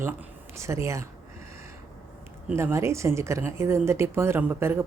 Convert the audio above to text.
சரியா? இந்த மாதிரி செஞ்சுக்கிறேங்க. இந்த டிப் வந்து ரொம்ப பேருக்கு.